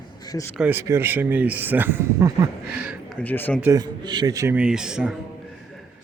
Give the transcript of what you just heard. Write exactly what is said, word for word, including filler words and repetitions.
Wszystko jest pierwsze miejsce. Gdzie są te trzecie miejsca?